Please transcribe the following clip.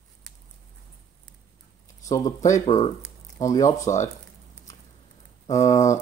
So the paper on the outside